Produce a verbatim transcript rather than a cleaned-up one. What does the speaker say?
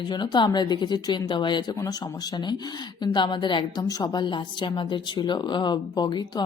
জন্য। তো আমরা দেখেছি ট্রেন দেওয়াই আছে, কোনো সমস্যা নেই। কিন্তু আমাদের একদম সবার লাস্টে আমাদের ছিল বগি। তো।